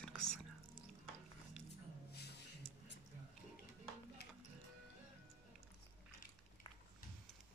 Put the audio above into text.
Köszönöm.